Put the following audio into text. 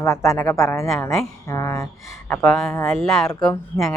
വർത്താനമൊക്കെ പറഞ്ഞാണേ. അപ്പോൾ എല്ലാവർക്കും ഞങ്ങൾ.